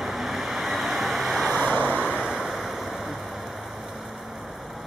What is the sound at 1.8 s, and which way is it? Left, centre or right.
Vehicle, right.